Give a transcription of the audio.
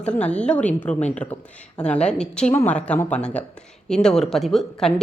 நல்ல ஒரு இம்ப்ரூவ்மெண்ட் இருக்கும். அதனால் நிச்சயமாக மறக்காமல் பண்ணுங்கள். இந்த ஒரு பதிவு.